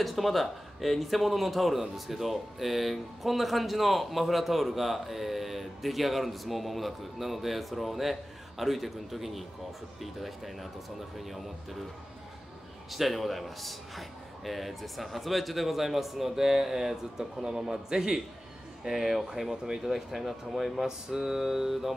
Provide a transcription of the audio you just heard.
ちょっとまだ、偽物のタオルなんですけど、こんな感じのマフラータオルが、出来上がるんです。もう間もなく。なのでそれをね、歩いていく時にこう振っていただきたいなと、そんな風に思ってる次第でございます。はい、絶賛発売中でございますので、ずっとこのままぜひ、お買い求めいただきたいなと思います。どうも。